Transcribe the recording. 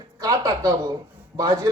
का टाकावं? भाजी.